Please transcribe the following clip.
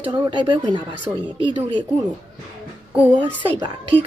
ကျွန်တော်တို့တိုက်ပွဲဝင်တာပါဆိုရင်ပြည်သူတွေအခုလိုကိုရောစိတ်ပါထိ။